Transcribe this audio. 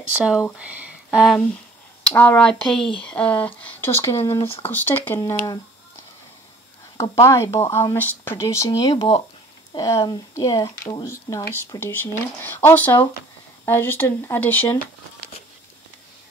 So, R.I.P. Tuscan and the Mythical Stick, and goodbye. But I'll miss producing you, but yeah, it was nice producing you. Also, just an addition.